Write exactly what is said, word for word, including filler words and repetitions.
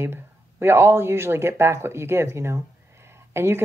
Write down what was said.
We all usually get back what you give, you know. And you can.